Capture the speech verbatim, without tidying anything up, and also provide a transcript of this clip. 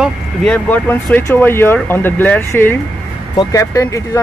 We have got one switch over here on the glare shield. For captain it is on.